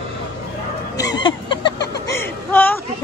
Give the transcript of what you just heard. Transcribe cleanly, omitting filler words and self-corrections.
Ha?